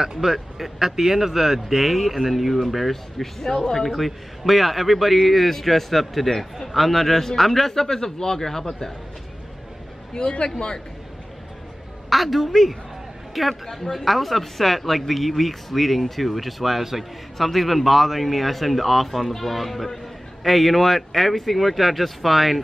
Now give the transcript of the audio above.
But at the end of the day, and then you embarrass yourself technically. But yeah, everybody is dressed up today. I'm not dressed. I'm dressed up as a vlogger. How about that? You look like Mark. I do me. I was upset like the weeks leading to, which is why I was like, something's been bothering me. I seemed off on the vlog, but hey, you know what? Everything worked out just fine.